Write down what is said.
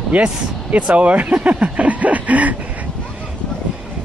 Yes, it's over.